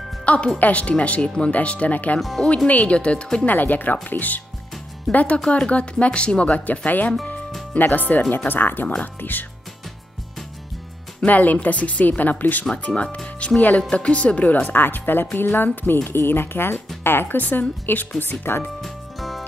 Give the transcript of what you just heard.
Apu esti mesét mond este nekem, úgy négy-ötöt, hogy ne legyek raplis. Betakargat, megsimogatja fejem, meg a szörnyet az ágyam alatt is. Mellém teszi szépen a plüssmacimat, s mielőtt a küszöbről az ágy fele pillant, még énekel, elköszön és puszit ad.